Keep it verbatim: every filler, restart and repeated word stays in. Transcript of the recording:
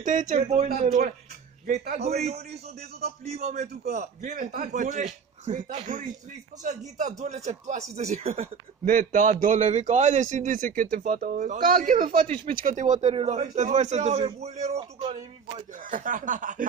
Тече бојлерот. Гледај таа горе. Абе, со децата пливаме тука. Гледај таа горе. Гледај таа горе и исплаша, гледај таа доле се плаши за живот. Не, таа доле вика, ајде симни се ќе те фатам. Как ќе ме фатиш, пичка ти материна? Едвај се држи. Бојлерот тука не ми фаќа.